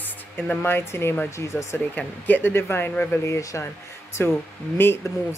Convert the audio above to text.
In the mighty name of Jesus, so they can get the divine revelation to make the moves.